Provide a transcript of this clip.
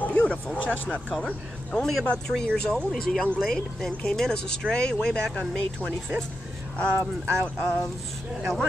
Beautiful chestnut color. Only about 3 years old. He's a young blade and came in as a stray way back on May 25th out of Elmina.